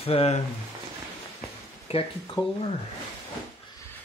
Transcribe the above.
Khaki color.